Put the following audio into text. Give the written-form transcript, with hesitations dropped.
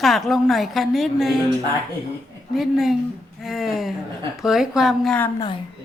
กากลงหน่อยค่ะนิดนึง นิดนึง เออ เผยความงามหน่อย